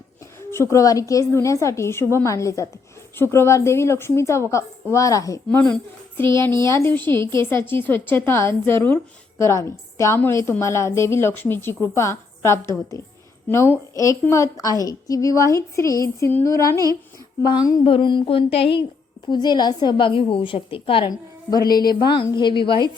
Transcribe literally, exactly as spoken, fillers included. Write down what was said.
शुक्रवारी केस धुण्यासाठी शुभ मानले जाते. शुक्रवार देवी लक्ष्मीचा वका- वार आहे, म्हणून स्त्रियांनी या दिवशी केसाची स्वच्छता जरूर करावी. त्यामुळे तुम्हाला देवी लक्ष्मीची कृपा प्राप्त होते. नऊ. एक मत आहे की विवाहित स्त्री सिंदुराने भांग भरून कोणत्याही पूजेला सहभागी होऊ शकते, कारण भरलेले भांग हे विवाहित.